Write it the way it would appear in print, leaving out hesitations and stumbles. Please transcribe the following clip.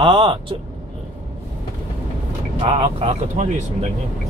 아까 통화 중에 있습니다, 형님.